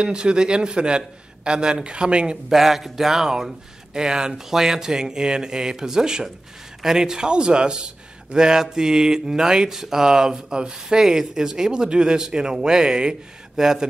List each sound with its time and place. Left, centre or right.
0.0 s a man's voice: right
2.5 s speech: centre